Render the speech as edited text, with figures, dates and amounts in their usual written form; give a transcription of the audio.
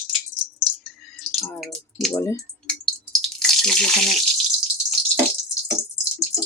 আর কি বলে, এই যে এখানে।